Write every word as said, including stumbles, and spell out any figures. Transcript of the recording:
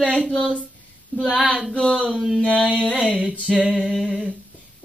Svetlost, blago najveće.